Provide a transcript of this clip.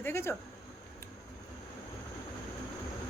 দেখেছো?